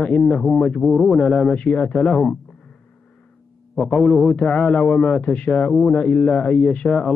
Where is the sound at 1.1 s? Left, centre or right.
Centre.